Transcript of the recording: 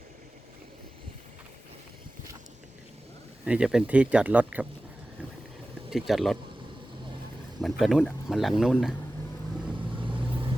นี่จะเป็นที่จอดรถครับ ที่จอดรถ เหมือนกระนู้นอะมันหลังนู้นนะ